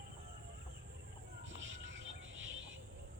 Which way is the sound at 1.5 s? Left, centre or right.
Right.